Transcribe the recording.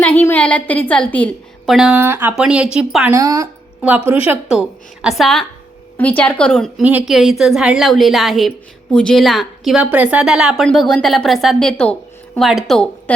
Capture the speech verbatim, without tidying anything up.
नाही मिळाल्यात तरी चालतील, पण आपण याची पानं वापरू शकतो असा विचार करून मी हे केळीचं झाड लावलेलं आहे. पूजेला किंवा प्रसादाला आपण भगवंताला प्रसाद देतो, वाढतो. तर.